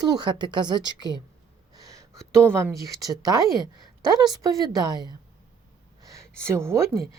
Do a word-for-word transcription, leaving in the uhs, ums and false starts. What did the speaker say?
Слухати казочки? Хто вам їх читає та розповідає? Сьогодні.